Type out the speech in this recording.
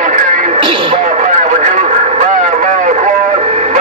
Buy pineapple juice, buy quad.